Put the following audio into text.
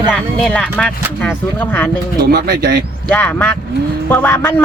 ละนี่ละมัก50กับ51นี่ ตัวมักในใจ จ้ามักเพราะว่ามัน